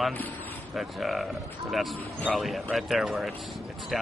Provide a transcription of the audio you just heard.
But that's probably it right there where it's down.